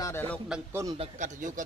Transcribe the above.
ដែលលោកដឹងគុណដឹងកតញ្ញូក